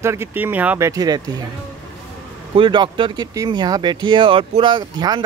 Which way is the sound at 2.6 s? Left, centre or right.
Centre.